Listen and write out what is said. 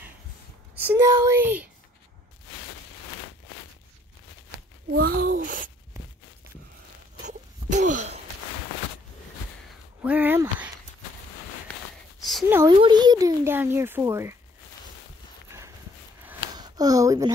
Snowy! Whoa. Where am I? Snowy, what are you doing down here for? Oh, we've been